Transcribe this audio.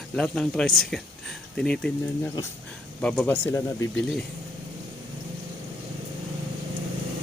Lahat ng tricycle, tinitingnan niya kung bababa sila na bibili.